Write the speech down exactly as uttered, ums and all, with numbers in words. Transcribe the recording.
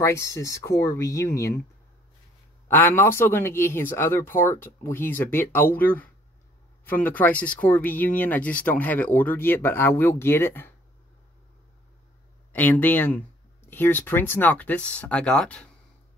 Crisis Core Reunion. I'm also gonna get his other part where he's a bit older from the Crisis Core Reunion. I just don't have it ordered yet, but I will get it. And then here's Prince Noctis I got.